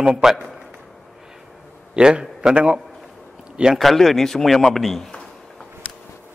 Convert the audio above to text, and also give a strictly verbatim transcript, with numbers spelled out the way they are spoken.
Nombor empat. Ya, tuan tengok. Yang color ni semua yang mabni.